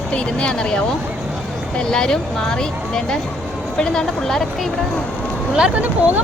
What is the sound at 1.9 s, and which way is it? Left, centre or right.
Speech, centre.